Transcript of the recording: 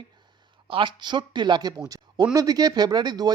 68 লাখে পৌঁছে। অন্যদিকে ফেব্রুয়ারি দু